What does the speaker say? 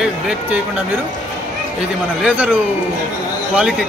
Break చేయకుండా మీరు ఇది మన లేజరు క్వాలిటీ.